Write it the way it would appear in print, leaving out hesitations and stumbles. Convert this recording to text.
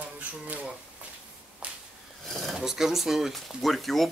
Не шумело. Расскажу свой горький опыт.